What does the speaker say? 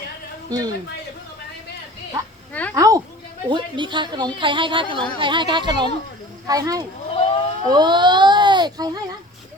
เอ้าอุ้ยมีค่าขนมใครให้ค่าขนมใครให้ค่าขนมใครให้ โอ้ยใครให้นะ